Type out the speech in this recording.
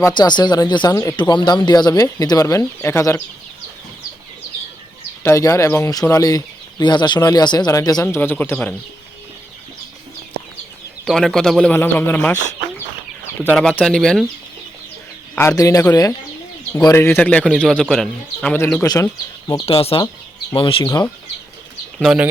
বাচ্চা আছে, যারা নিতে চান একটু কম দাম দেওয়া যাবে, নিতে পারবেন। 1000 টাইগার এবং সোনালি 2000 সোনালি আছে, যারা নিতে চান যোগাযোগ করতে পারেন। তো অনেক কথা বলে ভাবলাম রমজান মাস, তো যারা বাচ্চা নেবেন আর দেরি না করে ঘরে রেডি থাকলে এখনই যোগাযোগ করেন। আমাদের লোকেশন মুক্তাগাছা, ময়মনসিংহ 9 নং।